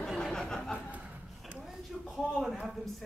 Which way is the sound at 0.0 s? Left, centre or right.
Centre.